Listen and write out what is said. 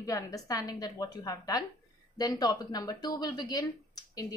Be understanding that what you have done. Then topic number 2 will begin. In the